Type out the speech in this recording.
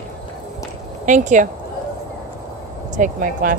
Thank you. Take my glass.